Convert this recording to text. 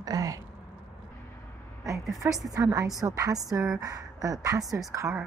The first time I saw pastor's car.